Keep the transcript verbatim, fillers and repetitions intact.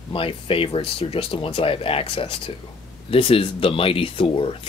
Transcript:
my favorites. They're just the ones that I have access to. This is the Mighty Thor.